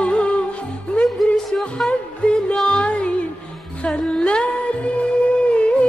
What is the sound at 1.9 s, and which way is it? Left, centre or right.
Music, centre.